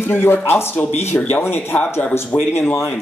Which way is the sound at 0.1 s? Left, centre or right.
Left.